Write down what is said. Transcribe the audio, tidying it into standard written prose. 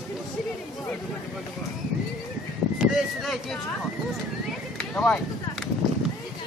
Сюди, сюди, дівчинко. Давай.